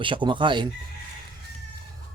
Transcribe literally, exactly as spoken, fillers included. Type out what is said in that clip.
Siya kumakain.